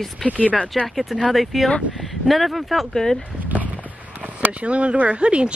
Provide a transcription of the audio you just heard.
She's picky about jackets and how they feel. None of them felt good. So she only wanted to wear a hoodie and